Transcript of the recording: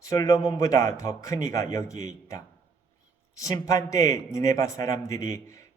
솔로몬보다 더 큰 이가 여기에 있다. 심판 때에 니네바 사람들이